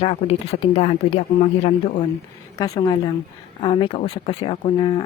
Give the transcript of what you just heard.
Ako dito sa tindahan, pwede akong manghiram doon. Kaso nga lang, may kausap kasi ako na.